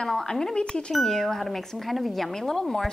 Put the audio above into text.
I'm going to be teaching you how to make some kind of yummy little morsel.